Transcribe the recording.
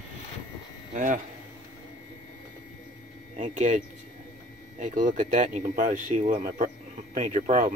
Well, I think take a look at that and you can probably see what my major problem.